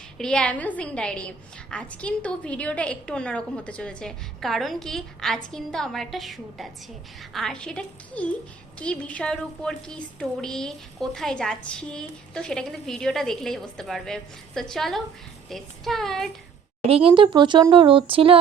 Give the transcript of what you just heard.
Riya amusing diary. আজ কিন্তু ভিডিওটা একটু অন্যরকম হতে চলেছে, কারণ কি আজ কিন্তু আমার একটা শ্যুট আছে। আর সেটা কি কি বিষয়ের উপর, কি স্টোরি, কোথায় যাচ্ছি, তো সেটা কিন্তু ভিডিওটা দেখলেই বুঝতে পারবে। তো চলো, let's start. বাইরে কিন্তু প্রচণ্ড রোদ ছিল।